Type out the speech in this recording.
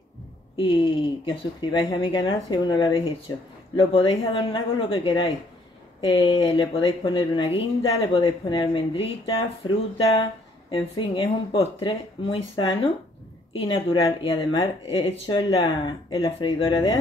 Y que os suscribáis a mi canal si aún no lo habéis hecho. Lo podéis adornar con lo que queráis. Le podéis poner una guinda, le podéis poner almendritas, fruta, en fin, es un postre muy sano y natural y además hecho en la freidora de aire.